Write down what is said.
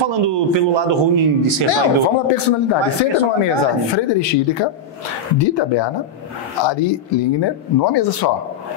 Falando pelo lado ruim de ser vaidoso. Não, vamos na personalidade. Senta numa mesa Friedrich Illica, Dieter Berner, Ari Lingner, numa mesa só.